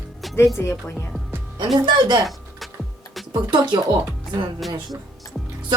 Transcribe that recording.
Де це Японія? Я не знаю де. Токіо, о, знайшов. Все,